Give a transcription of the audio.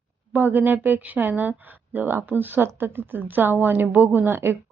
बघण्यापेक्षा आहे ना, जर आपण स्वतः तिथं जाऊ आणि बघू ना एक.